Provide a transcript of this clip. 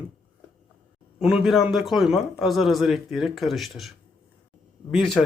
Unu bir anda koyma, azar azar ekleyerek karıştır. 1 çay